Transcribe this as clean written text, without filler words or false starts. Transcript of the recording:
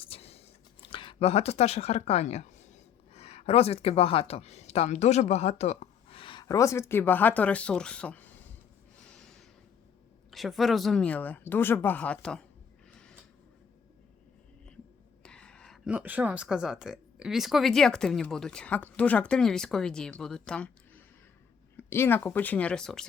Багато старших арканів. Розвідки багато. Там дуже багато розвідки і багато ресурсу. Щоб ви розуміли, дуже багато. Ну, що вам сказати? Військові дії активні будуть. Дуже активні військові дії будуть там. І накопичення ресурсів.